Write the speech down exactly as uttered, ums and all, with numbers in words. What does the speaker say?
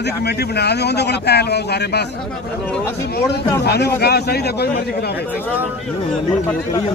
Committee बना दो, उनके कोल पैसे लवाओ सारे बस। असी मोड़ दित्ता। सानू विकास चाहिए, कोई मर्जी करावे।